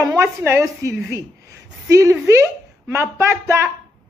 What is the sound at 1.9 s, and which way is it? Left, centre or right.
A woman's voice, right.